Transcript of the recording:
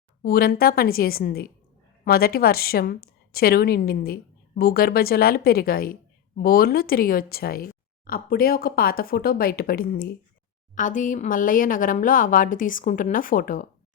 ఊరంతా పనిచేసింది. మొదటి వర్షం చెరువు నిండింది. భూగర్భ జలాలు పెరిగాయి. బోర్లు తిరిగి వచ్చాయి. అప్పుడే ఒక పాత ఫోటో బయటపడింది. అది మల్లయ్య నగరంలో అవార్డు తీసుకుంటున్న ఫోటో.